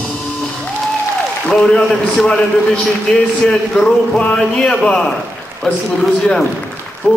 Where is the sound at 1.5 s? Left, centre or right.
Centre.